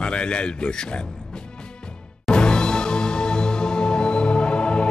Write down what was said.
Paralel döşen.